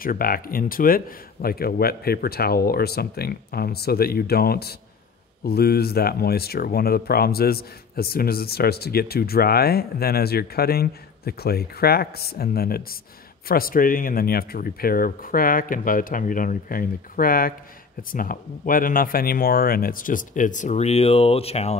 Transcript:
Back into it, like a wet paper towel or something, so that you don't lose that moisture. One of the problems is as soon as it starts to get too dry, then as you're cutting, the clay cracks, and then it's frustrating, and then you have to repair a crack, and by the time you're done repairing the crack, it's not wet enough anymore, and it's a real challenge.